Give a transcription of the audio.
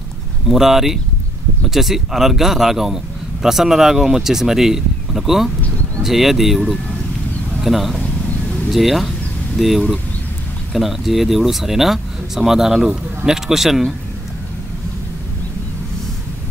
మురారి వచ్చేసి అనర్ఘ రాఘవము. ప్రసన్న రాఘవం వచ్చేసి మరి మనకు జయదేవుడు. ఓకేనా? జయదేవుడు. ఓకేనా? జయదేవుడు సరైన సమాధానాలు. Next question.